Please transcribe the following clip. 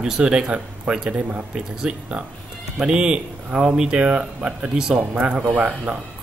User ໄດ້ ຂ້ອຍຈະໄດ້ມາເປັນຈັ່ງຊີ້ເນາະ. ບັດນີ້ເຮົາມີແຕ່ບັດອັນທີສອງມາ ເຮົາກໍວ່າເນາະ.